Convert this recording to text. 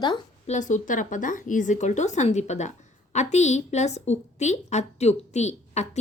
Plus ಉತ್ತರ ಪದ is equal to ಸಂಧಿಪದ. ಅತಿ ಪ್ಲಸ್ ಉಕ್ತಿ ಅತ್ಯುಕ್ತಿ. ಅತಿ.